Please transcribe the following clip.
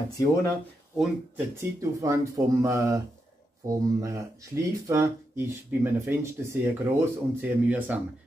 Und der Zeitaufwand vom Schleifen ist bei einem Fenster sehr groß und sehr mühsam.